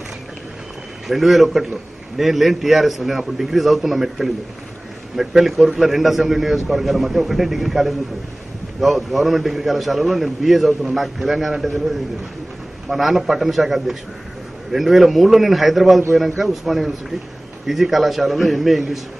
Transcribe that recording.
2001లో నేను లేని టీఆర్ఎస్లో, నేను అప్పుడు డిగ్రీ చదువుతున్నా మెట్పల్లిలో. మెట్పల్లి కోరుట్ల రెండు అసెంబ్లీ నియోజకవర్గాల మధ్య ఒకటే డిగ్రీ కాలేజ్ ఉంటుంది. గవర్నమెంట్ డిగ్రీ కళాశాలలో నేను బీఏ చదువుతున్నాను. నాకు తెలంగాణ అంటే తెలియదు, ఏం తెలియదు. మా నాన్న పట్టణ శాఖ అధ్యక్షుడు. 2003లో నేను హైదరాబాద్ పోయినాక ఉస్మానియా యూనివర్సిటీ పీజీ కళాశాలలో ఎంఏ ఇంగ్లీష్.